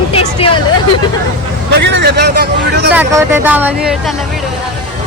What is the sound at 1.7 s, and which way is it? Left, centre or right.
Speech, right.